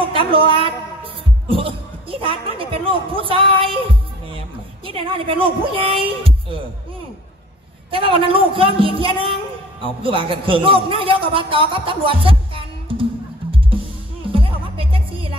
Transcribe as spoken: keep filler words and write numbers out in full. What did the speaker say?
กตำรวจ อีถาดนั่นนี่เป็นลูกผู้ชาย แม่ม อีเดน่านี่เป็นลูกผู้ใหญ่ เออ อืมแต่ว่าวันนั้นลูกเครื่องอีกเทียนึง เอาคือวางกันเครื่อง ลูกนายกอบตกับตำรวจเช่นกันอืมก็เลยออกมาเป็นแท็กซี่ละ